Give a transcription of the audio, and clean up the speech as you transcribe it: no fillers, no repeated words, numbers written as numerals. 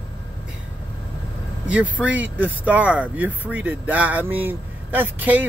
You're free to starve. You're free to die. I mean, that's cave.